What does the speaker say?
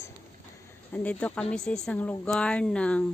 Andito kami sa isang lugar ng